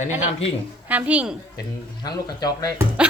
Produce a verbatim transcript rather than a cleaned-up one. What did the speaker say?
แต่นี่ห้ามทิ้ง ห้ามทิ้ง เป็นทั้งลูกกระจอกได้